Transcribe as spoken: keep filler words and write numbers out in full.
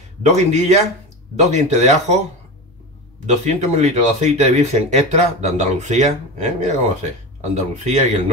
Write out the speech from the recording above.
Dos guindillas, dos dientes de ajo, doscientos mililitros de aceite de virgen extra de Andalucía, ¿eh? Mira cómo hace, Andalucía y el norte.